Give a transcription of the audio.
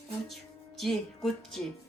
Gucci, Gucci.